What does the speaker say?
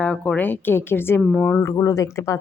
করে কেকের যে মোল্ডগুলো দেখতে পাচ্ছেন।